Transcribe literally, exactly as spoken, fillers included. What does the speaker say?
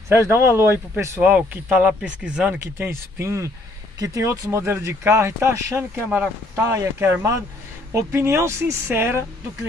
Sérgio, dá um alô aí pro pessoal que tá lá pesquisando, que tem Spin, que tem outros modelos de carro e tá achando que é maracutaia, que é armado. Opinião sincera do cliente.